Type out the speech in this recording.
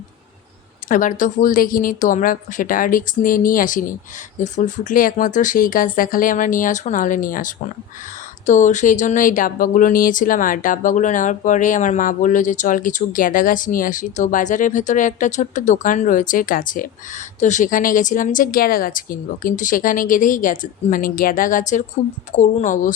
এবার তো ফুল দেখিনি, তো আমরা সেটা রিস্ক নিয়ে নিয়ে আসিনি যে ফুল ফুটলে একমাত্র সেই গাছ দেখালেই আমরা নিয়ে আসবো, নাহলে নিয়ে আসবো না। তো সেই জন্য এই ডাব্বাগুলো নিয়েছিলাম। আর ডাব্বাগুলো নেওয়ার পরে আমার মা বললো যে চল কিছু গাঁদা গাছ নিয়ে আসি। তো বাজারের ভেতরে একটা ছোট্ট দোকান রয়েছে গাছের, তো সেখানে গেছিলাম যে গাঁদা গাছ কিনবো, কিন্তু সেখানে গিয়ে দেখি মানে গাঁদা গাছের খুব করুণ অবস্থা।